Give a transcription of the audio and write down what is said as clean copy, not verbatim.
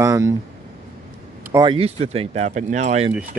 Or I used to think that, but now I understand.